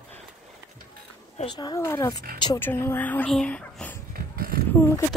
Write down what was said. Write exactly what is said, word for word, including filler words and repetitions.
There's not a lot of children around here. Look at the